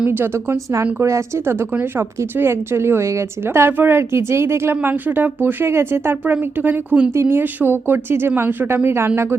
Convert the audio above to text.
আমি যতক্ষণ স্নান করে আসছি ততক্ষণে সবকিছুই অ্যাকচুয়ালি হয়ে গেছিলো। তারপর আর কি, যেই দেখলাম মাংসটা বসে গেছে, তারপর আমি একটুখানি খুন্তি নিয়ে শো করছি যে মাংসটা আমি রান্না করছি।